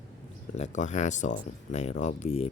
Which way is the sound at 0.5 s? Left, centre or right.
Left.